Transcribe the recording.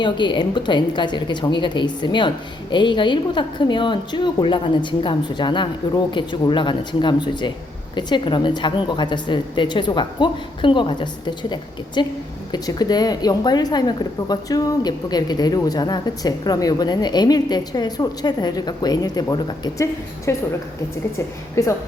영역이 m부터 n까지 이렇게 정의가 돼 있으면 a가 1보다 크면 쭉 올라가는 증가함수잖아. 요렇게 쭉 올라가는 증가함수지. 그치? 그러면 작은 거 가졌을 때 최소 같고 큰 거 가졌을 때 최대 같겠지? 그치? 근데 0과 1 사이면 그래프가 쭉 예쁘게 이렇게 내려오잖아. 그치? 그러면 이번에는 m일 때 최소, 최대를 갖고 n일 때 뭐를 갖겠지? 최소를 갖겠지. 그치? 그래서